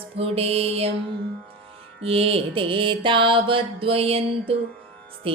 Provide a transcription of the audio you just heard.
സ്ഫുടേയം. ഏതേ താവദ്വയം തു.